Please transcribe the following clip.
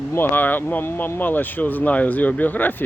Мало що знаю з його біографії.